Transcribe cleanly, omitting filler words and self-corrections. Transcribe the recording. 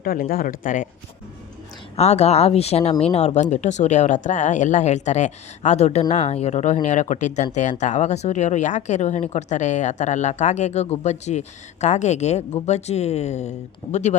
ಅಲ್ಲಿಂದ ಹೊರಡ್ತಾರೆ. ಆಗ ಆ ವಿಷಯನ ಮೀನಾ ಅವ್ರು ಬಂದುಬಿಟ್ಟು ಸೂರ್ಯ ಅವ್ರ ಹತ್ರ ಎಲ್ಲ ಹೇಳ್ತಾರೆ, ಆ ದುಡ್ಡನ್ನು ಇವರು ರೋಹಿಣಿಯವರೇ ಕೊಟ್ಟಿದ್ದಂತೆ ಅಂತ. ಆವಾಗ ಸೂರ್ಯವರು ಯಾಕೆ ರೋಹಿಣಿ ಕೊಡ್ತಾರೆ, ಆ ಥರ ಎಲ್ಲ, ಕಾಗೆಗೆ ಗುಬ್ಬಚ್ಚಿ ಬುದ್ಧಿ.